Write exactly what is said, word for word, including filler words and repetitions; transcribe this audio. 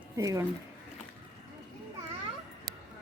ఇదిగోండి.